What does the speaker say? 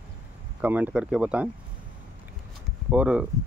Comment करके बताएं। और।